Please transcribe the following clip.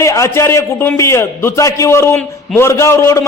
आचार्य कुटुंबीय दुचाकीवरून मोरगाव रोड.